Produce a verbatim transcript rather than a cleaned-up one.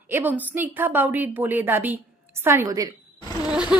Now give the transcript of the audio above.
এবং স্নিগ্ধা বাউরির বলে দাবি স্থানীয়দের।